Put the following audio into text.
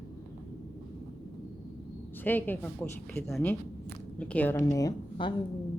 세 개가 꽃이 피더니 이렇게 열었네요. 아유.